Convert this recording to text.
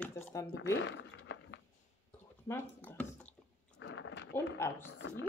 Sich das dann bewegt. Guckt mal, das. Und ausziehen.